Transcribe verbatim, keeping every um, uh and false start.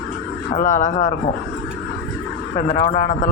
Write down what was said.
நல்லா அழகாக இருக்கும். இப்போ இந்த ரவுண்டானத்தில்.